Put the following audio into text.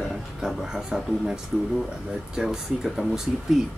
Sekarang kita bahas satu match dulu, ada Chelsea ketemu City.